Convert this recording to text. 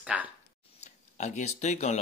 Aquí estoy con